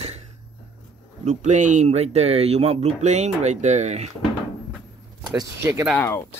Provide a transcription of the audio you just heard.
Blue flame right there. You want blue flame? Right there. Let's check it out.